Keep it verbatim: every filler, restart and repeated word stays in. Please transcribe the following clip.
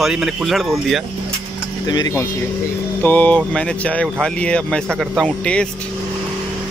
Sorry मैंने कुल्हड़ बोल दिया, तो मेरी कौन सी है। तो मैंने चाय उठा ली है, अब मैं इसका करता हूँ टेस्ट।